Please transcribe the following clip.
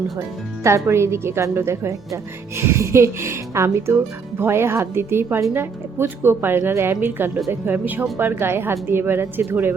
হয়। তারপরে এদিকে কাণ্ড দেখো একটা, আমি তো ভয়ে হাত দিতেই পারি না, পুচকুও পারে না। আর অ্যামির কাণ্ড দেখো, আমি সববার গায়ে হাত দিয়ে বেড়াচ্ছি, ধরে।